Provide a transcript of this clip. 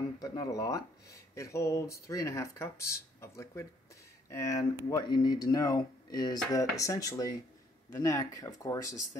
but not a lot. It holds 3.5 cups of liquid, and what you need to know is that essentially the neck, of course, is thin.